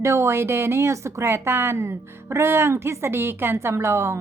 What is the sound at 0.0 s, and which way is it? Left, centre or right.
Speech, right.